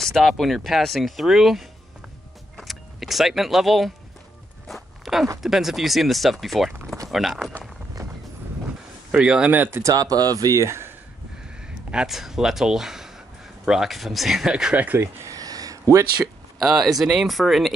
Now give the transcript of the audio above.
Stop when you're passing through. Excitement level? Well, depends if you've seen this stuff before or not. Here we go. I'm at the top of the Atlatl Rock, if I'm saying that correctly, which is a name for an